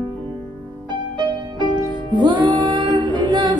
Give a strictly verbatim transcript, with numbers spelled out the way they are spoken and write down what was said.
One of